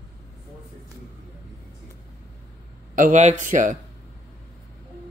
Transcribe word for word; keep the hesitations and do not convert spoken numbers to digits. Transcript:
four fifteen P M E D T. Alexa.